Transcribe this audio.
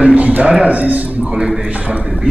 Lichidarea, a zis un coleg de aici foarte bine,